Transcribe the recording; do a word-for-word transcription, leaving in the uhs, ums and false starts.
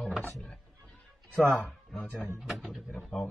围起来，是吧？然后这样一步一步的给它包。